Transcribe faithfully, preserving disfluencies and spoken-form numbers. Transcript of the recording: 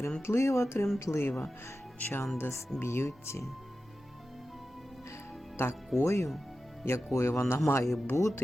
Тремтлива, тремтлива Чандас Б'юті. Такою, якою вона має бути.